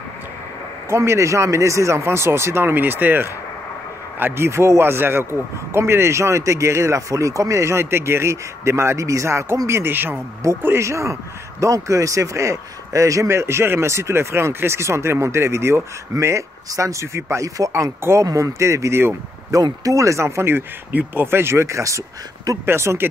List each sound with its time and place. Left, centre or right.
0.8 s a man's voice: right
19.5 s a man's voice: right